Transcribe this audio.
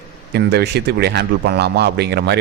இந்த விஷயத்தை இப்படி ஹேண்டில் பண்ணலாமா அப்படிங்கிற மாதிரி.